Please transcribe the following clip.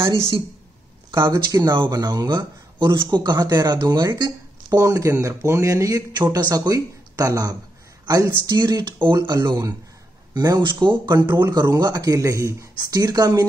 प्यारी सी कागज की नाव बनाऊंगा और उसको कहाँ तैरा दूंगा? एक पॉन्ड के अंदर। पॉन्ड यानी एक छोटा सा कोई तालाब। I will steer it all alone, मैं उसको कंट्रोल करूंगा अकेले ही। स्टीर का मीनिंग।